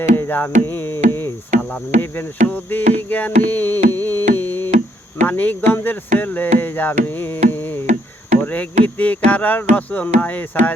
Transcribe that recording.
আমি, সালাম নিবেন সুদি জ্ঞানী, মানিকগঞ্জের ছেলে আমি। ওরে গীতিকারার রচনায়।